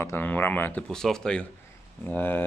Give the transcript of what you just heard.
Tę ramę typu Softail.